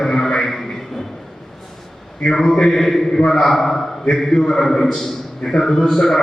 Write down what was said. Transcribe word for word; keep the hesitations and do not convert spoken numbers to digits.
మనపై ఉంది. ఇకపోతే ఇవాళ నిరుద్యోగుల గురించి ఎంత దురదృష్టకరం.